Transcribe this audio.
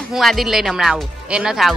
હું આદિને લઈને હમણાં આવું, એ નથી આવું.